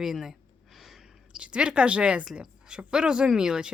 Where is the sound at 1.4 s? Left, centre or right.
Right.